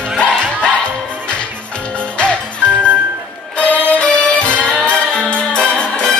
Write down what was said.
(no speech)